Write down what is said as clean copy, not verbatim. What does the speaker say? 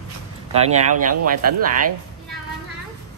Rồi nhào nhận ngoài tỉnh lại.